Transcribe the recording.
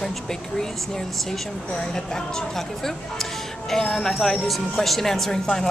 French bakeries near the station before I head back to Takefu, and I thought I'd do some question answering final